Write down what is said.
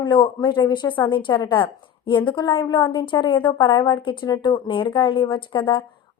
లో మీరు విషెస్ అందించారట. ఎందుకు లైవ్లో అందించారు? ఏదో పరాయి వాడికి ఇచ్చినట్టు నేరుగా వెళ్ళి ఇవ్వచ్చు కదా.